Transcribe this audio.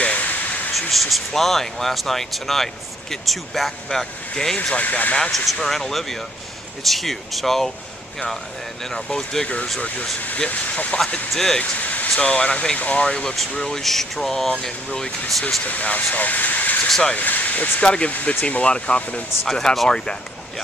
She's just flying last night and tonight. Get two back-to-back games like that, matches her and Olivia, it's huge. So, you know, and then our both diggers are just getting a lot of digs. So, and I think Ari looks really strong and really consistent now. So it's exciting. It's got to give the team a lot of confidence to have Ari back.